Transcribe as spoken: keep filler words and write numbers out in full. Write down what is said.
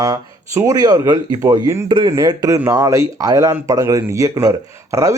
சூர்யா அவர்கள் இப்போ இன்று நேற்று நாளை அயலான் படங்களின் இயக்குனர் ரவி.